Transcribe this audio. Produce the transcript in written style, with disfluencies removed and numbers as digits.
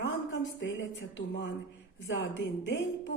Ранкам стеляться тумани. За один день.